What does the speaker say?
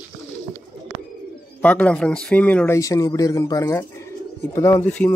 பார்க்கலாம் ஃப்ரெண்ட்ஸ், ஃபீமேலோட ஐஷன் எப்படி இருக்குன்னு பாருங்கள். இப்போ தான் வந்து ஃபீமேல்.